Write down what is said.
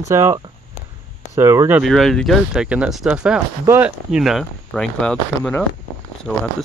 Out. So we're going to be ready to go taking that stuff out. But, you know, rain clouds coming up, so we'll have to